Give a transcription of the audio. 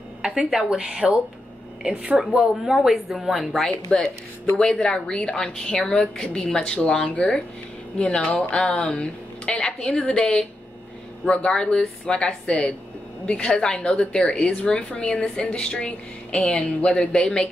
I think that would help, and for, well, more ways than one, right? But the way that I read on camera could be much longer, you know? And at the end of the day, regardless, like I said, because I know that there is room for me in this industry, and whether they make